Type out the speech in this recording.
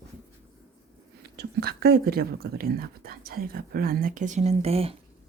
조금 가까이 그려볼까 그랬나 보다. 차이가 별로 안 느껴지는데.